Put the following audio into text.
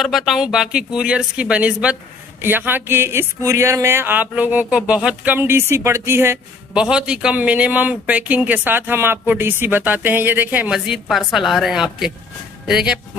और बताऊं, बाकी कुरियर्स की बनिस्बत यहाँ की इस कुरियर में आप लोगों को बहुत कम डीसी पड़ती है, बहुत ही कम मिनिमम पैकिंग के साथ हम आपको डीसी बताते हैं। ये देखें मज़ीद पार्सल आ रहे हैं आपके, ये देखें।